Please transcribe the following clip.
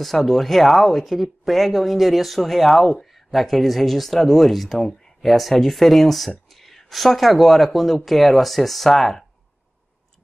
Processador real é que ele pega o endereço real daqueles registradores. Então, essa é a diferença. Só que agora, quando eu quero acessar